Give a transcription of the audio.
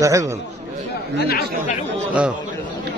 صاحبها.